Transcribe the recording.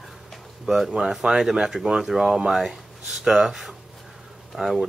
But when I find them after going through all my stuff, I will